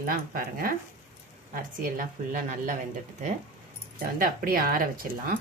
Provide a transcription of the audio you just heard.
எல்லாம் பாருங்கள், அரிசி எல்லாம் ஃபுல்லாக நல்லா வெந்துட்டுது. இதை வந்து அப்படியே ஆற வச்சிடலாம்.